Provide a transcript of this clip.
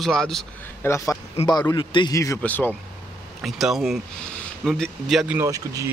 Lados, ela faz um barulho terrível, pessoal. Então, no diagnóstico de